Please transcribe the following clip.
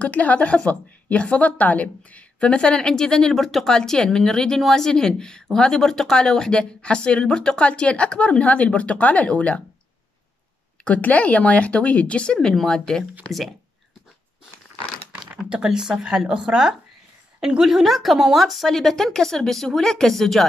كتلة هذا حفظ، يحفظ الطالب. فمثلا عندي ذن البرتقالتين من نريد نوازنهن، وهذه برتقالة واحدة، حتصير البرتقالتين أكبر من هذه البرتقالة الأولى. كتلة هي ما يحتويه الجسم من مادة. زين، ننتقل للصفحة الأخرى. نقول هناك مواد صلبة تنكسر بسهولة كالزجاج.